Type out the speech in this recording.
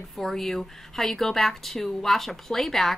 For you how you go back to watch a playback.